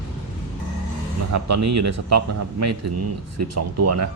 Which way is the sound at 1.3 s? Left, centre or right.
Right.